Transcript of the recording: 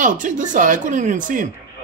Check this out. I couldn't even see him.